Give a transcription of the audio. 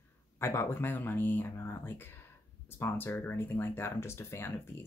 I bought with my own money. I'm not like sponsored or anything like that. I'm just a fan of these.